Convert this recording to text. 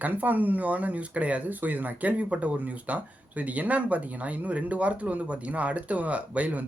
கன்ஃபார்மான news கிடையாது. So இது நான் கேள்விப்பட்ட ஒரு நியூஸ் தான். ஸோ இது என்னன்னு பார்த்தீங்கன்னா, இன்னும் 2 வாரத்தில் வந்து பார்த்தீங்கன்னா அடுத்த பைல் வந்து.